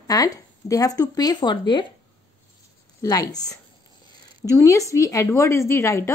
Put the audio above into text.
And they have to pay for their lies. Junius V. Edward is the writer.